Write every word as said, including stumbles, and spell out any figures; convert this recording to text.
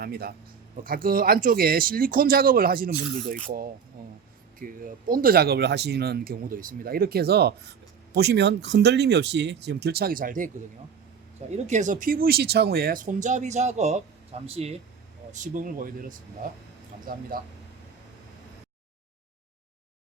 합니다. 어, 가끔 안쪽에 실리콘 작업을 하시는 분들도 있고 어, 그 본드 작업을 하시는 경우도 있습니다. 이렇게 해서 보시면 흔들림이 없이 지금 결착이 잘 되어 있거든요. 자, 이렇게 해서 피브이씨 창호의 손잡이 작업 잠시 어, 시범을 보여드렸습니다. 감사합니다.